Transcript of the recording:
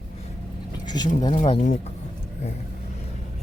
주시면 되는 거 아닙니까? 예.